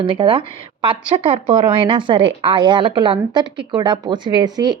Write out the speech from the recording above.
కదా, పచ్చ కర్పూరం అయినా సరే ఆ యాలకులంతటికి కూడా పూసివేసి.